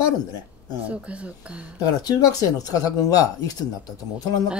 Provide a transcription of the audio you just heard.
ぱいあるんでね。うん。そうかそうか。だから中学生の司君はいくつになったともう大人になっ